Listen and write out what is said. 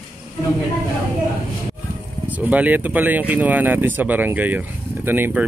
So bali ito pala yung kinuha natin sa barangay. Oh. Ito na yung